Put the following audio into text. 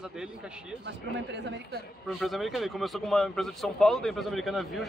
Dele em Caxias. Mas para uma empresa americana. Para uma empresa americana. Ele começou com uma empresa de São Paulo, da empresa americana viu.